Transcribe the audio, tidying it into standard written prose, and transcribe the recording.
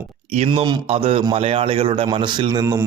ഇന്നും അത് മലയാളികളുടെ മനസ്സിൽ നിന്നും.